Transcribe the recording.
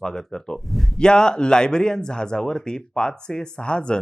स्वागत करतो. या लायबेरियन जहाजावरती 5 ते 6 जण.